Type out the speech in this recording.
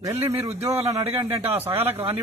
వెళ్ళి మీరు ఉద్యోగాలను అడగండి అంటే ఆ సగాలకు రాని.